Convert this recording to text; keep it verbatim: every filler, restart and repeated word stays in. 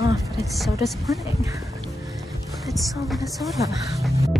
Off, but it's so disappointing. It's so Minnesota.